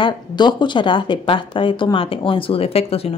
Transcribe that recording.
2 cucharadas de pasta de tomate o en su defecto, si no